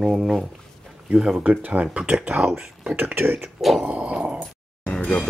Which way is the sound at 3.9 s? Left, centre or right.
Right.